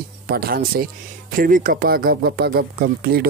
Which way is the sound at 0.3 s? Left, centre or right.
Right.